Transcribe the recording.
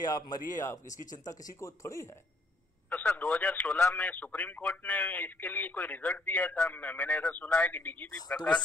आप मरिए, आप इसकी चिंता किसी को थोड़ी है। तो सर 2016 में सुप्रीम कोर्ट ने इसके लिए कोई रिजल्ट दिया था, मैंने ऐसा सुना है कि डीजीपी तो प्रकाश।